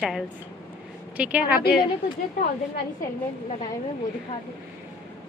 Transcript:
Styles, ठीक है। अब मैंने कुछ जो 1000 वाली सेल में लगाए हुए वो दिखा दूँ।